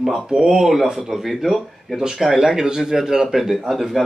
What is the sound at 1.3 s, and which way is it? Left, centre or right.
Speech, centre.